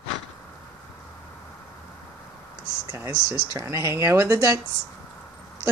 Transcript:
This guy's just trying to hang out with the ducks.